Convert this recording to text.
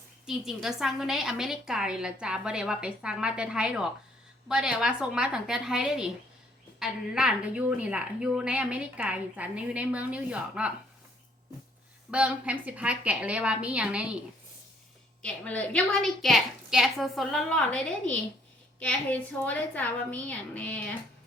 จริง ๆ ก็สั่งอยู่ในอเมริกานี่ละจ้าบ่ได้ว่าไปสั่งมาแต่ไทยดอกบ่ได้ว่าส่งมาตั้งแต่ไทยได้นี่ อันร้านก็อยู่นี่ล่ะอยู่ในอเมริกาอยู่จ้ะอยู่ในเมืองนิวยอร์กเนาะ เบิ่งแพมสิพาแกะเลยว่ามีอย่างในนี่ แกะมาเลยยังไม่ได้แกะ แกะสดๆร้อนๆเลยได้นี่ แกะให้โชว์ได้จ้าว่ามีอย่างแน่